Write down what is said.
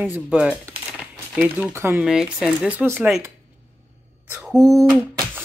But it do come mixed. And this was like two.